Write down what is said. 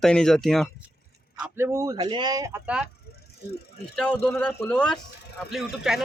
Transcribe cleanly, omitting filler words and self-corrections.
नहीं जाती. हाँ. आपले भाऊ झाले आहे आता इंस्टावर 2000 फॉलोअर्स. आपले युट्यूब चॅनल.